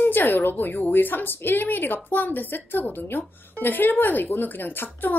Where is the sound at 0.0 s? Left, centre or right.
Left.